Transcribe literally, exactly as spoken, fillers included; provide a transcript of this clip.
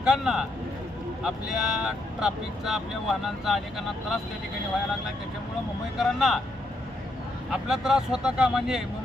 लोकांना आपल्या ट्रॅफिकचा, आपल्या वाहनांचा अनेकांना त्रास त्या ठिकाणी व्हायला लागला. त्याच्यामुळं मुंबईकरांना आपला त्रास होता कामा नये. म्हणून.